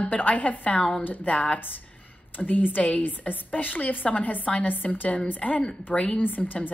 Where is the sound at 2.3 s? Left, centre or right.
Left.